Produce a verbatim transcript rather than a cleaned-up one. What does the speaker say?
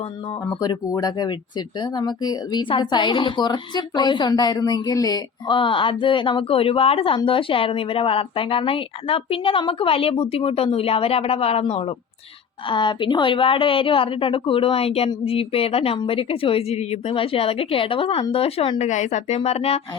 നമുക്കൊരു കൂടൊക്കെ വെച്ചിട്ട് നമുക്ക് വീട്ടിന്റെ സൈഡിൽ കുറച്ച് പ്ലേസ് ഉണ്ടായിരുന്നെങ്കിൽ അത് നമുക്ക് ഒരുപാട് സന്തോഷമായിരുന്നു ഇവരെ വളർത്താൻ. കാരണം പിന്നെ നമുക്ക് വലിയ ബുദ്ധിമുട്ടൊന്നുമില്ല, അവരവിടെ വളർന്നോളും. പിന്നെ ഒരുപാട് പേര് പറഞ്ഞിട്ടുണ്ട് കൂട് വാങ്ങിക്കാൻ ജി പേയുടെ നമ്പരൊക്കെ ചോദിച്ചിരിക്കുന്നു. പക്ഷെ അതൊക്കെ കേട്ടപ്പോൾ സന്തോഷമുണ്ട് ഗൈസ്. സത്യം പറഞ്ഞാൽ.